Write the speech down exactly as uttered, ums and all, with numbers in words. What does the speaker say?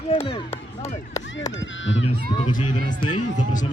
Natomiast po godzinie jedenastej zapraszamy.